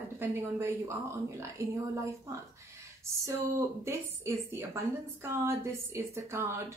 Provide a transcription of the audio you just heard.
Depending on where you are in your life path. So this is the abundance card. This is the card.